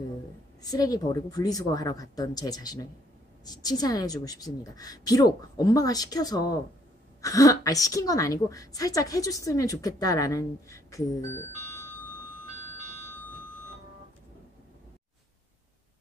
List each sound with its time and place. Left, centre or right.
0.6 s a woman's voice: centre